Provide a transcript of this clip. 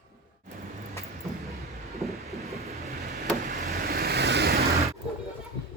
(no speech)